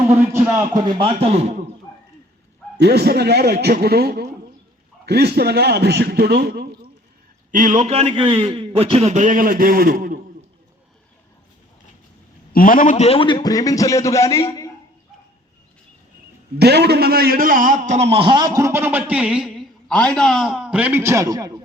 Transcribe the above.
గురించిన కొన్ని మాటలు. యేసనగా రక్షకుడు, క్రీస్తునగా అభిషిక్తుడు, ఈ లోకానికి వచ్చిన దయగల దేవుడు. మనము దేవుని ప్రేమించలేదు గాని దేవుడు మన ఎడల తన మహాకృపను బట్టి ఆయన ప్రేమించాడు.